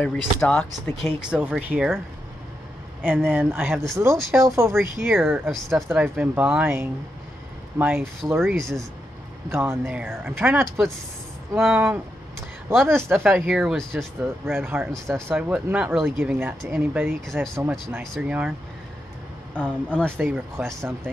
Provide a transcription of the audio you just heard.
I restocked the cakes over here. And then I have this little shelf over here of stuff that I've been buying. My Flurries is gone there. I'm trying not to put, well, a lot of the stuff out here was just the red heart and stuff, so I'm not really giving that to anybody because I have so much nicer yarn. Unless they request something.